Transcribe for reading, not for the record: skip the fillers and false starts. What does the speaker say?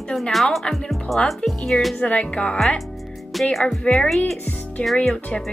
So now I'm gonna pull out the ears that I got. They are very stereotypical.